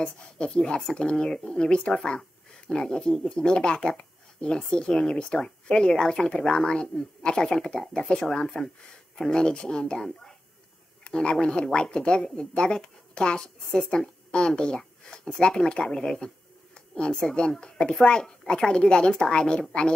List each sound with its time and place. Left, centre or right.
0.0 s speech: centre
3.4 s speech: left
9.9 s a child's voice: centre
11.1 s speech: left
15.0 s a sound: centre
15.4 s speech: left
17.0 s speech: left